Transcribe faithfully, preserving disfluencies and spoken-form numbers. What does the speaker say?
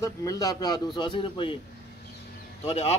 मिलदा पिया दो सौ अस्सी रुपये। तुहाडे।